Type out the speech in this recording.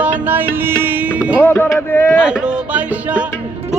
বানাইলি। ও দরদে। ভালোবাসা।